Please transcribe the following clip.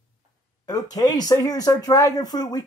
Okay, so here's our dragon fruit. We